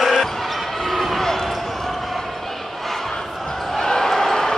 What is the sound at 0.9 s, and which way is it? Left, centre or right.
Basketball bounce, centre.